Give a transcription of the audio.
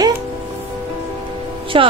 Chop.